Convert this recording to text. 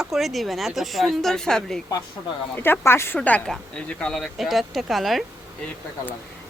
করে দিবেন, এত সুন্দর ফ্যাব্রিক। 500 টাকা মাত্র। এটা 500 টাকা। এই যে কালার একটা, এটা একটা কালার, এই একটা কালার।